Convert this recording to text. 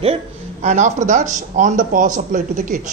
And after that, on the power supply to the kit.